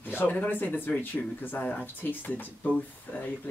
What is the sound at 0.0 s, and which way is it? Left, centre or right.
Speech, left.